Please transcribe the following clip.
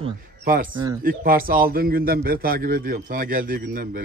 Pars. Hı. İlk Pars'ı aldığın günden beri takip ediyorum. Sana geldiği günden beri.